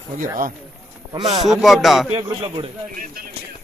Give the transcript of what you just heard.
ஓகேவா? சூப்பர்டா. குரூப்ல போடு.